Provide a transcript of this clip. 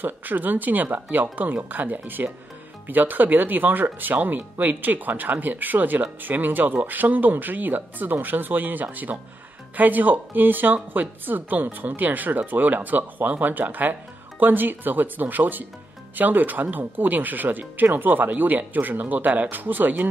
寸至尊纪念版要更有看点一些。比较特别的地方是，小米为这款产品设计了学名叫做"声动之翼"的自动伸缩音响系统。开机后，音箱会自动从电视的左右两侧缓缓展开，关机则会自动收起。相对传统固定式设计，这种做法的优点就是能够带来出色音。